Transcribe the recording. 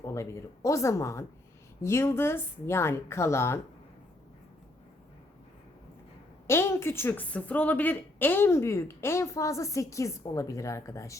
Olabilir. O zaman yıldız yani kalan en küçük 0 olabilir, en büyük en fazla 8 olabilir arkadaşlar.